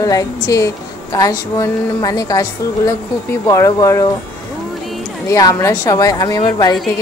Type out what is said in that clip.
লাগছে। কাশবন মানে কাশফুলগুলো খুবই বড় বড়। দিয়ে আমরা সবাই, আমি আবার বাড়ি থেকে।